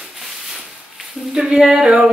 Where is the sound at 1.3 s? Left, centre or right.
Centre.